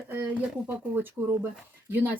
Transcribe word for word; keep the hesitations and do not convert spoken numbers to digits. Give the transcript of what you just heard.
Е, Яку упаковочку робить юнацька.